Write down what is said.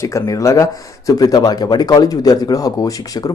Shekhar ನಿರ್ಲಾಗ, Supreetha Bagewadi, college ವಿದ್ಯಾರ್ಥಿಗಳು ಹಾಗೂ ಶಿಕ್ಷಕರು.